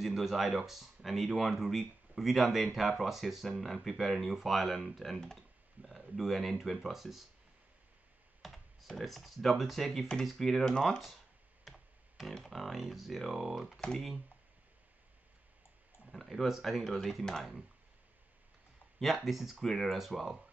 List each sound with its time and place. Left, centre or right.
0.0 s speech: centre
5.8 s a sound: centre
6.1 s speech: centre
8.4 s speech: centre
13.7 s speech: centre
16.1 s speech: centre
18.9 s speech: centre